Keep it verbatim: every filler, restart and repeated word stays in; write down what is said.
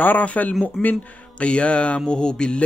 شرف المؤمن قيامه بالليل.